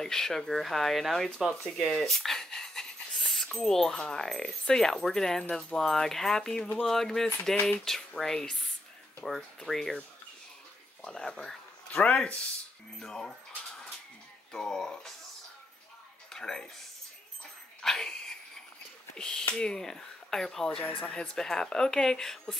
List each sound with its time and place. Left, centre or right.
0.0 s speech: centre
11.1 s speech: centre
13.0 s speech: centre
14.5 s speech: centre
16.3 s a sound: centre
17.8 s dog: centre
19.1 s speech: centre
20.9 s speech: left
21.4 s speech: centre